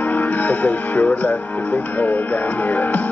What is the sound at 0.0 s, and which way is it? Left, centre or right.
Speech, left.